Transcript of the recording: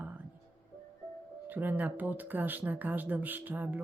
Które napotkasz na każdym szczeblu.